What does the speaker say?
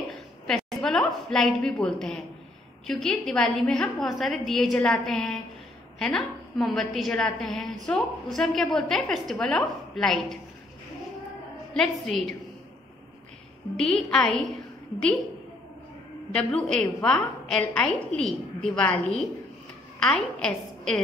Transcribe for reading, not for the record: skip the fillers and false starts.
Festival of light भी बोलते हैं, क्योंकि दिवाली में हम बहुत सारे दिए जलाते हैं, है ना, मोमबत्ती जलाते हैं। सो उसे हम क्या बोलते हैं? Festival of light. Let's read. D I D W A वा L I Li Diwali, I S.